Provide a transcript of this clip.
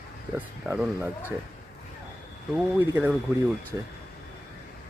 Just দারুণ লাগছে। ওইদিকে দেখো ঘুড়ি উঠছে।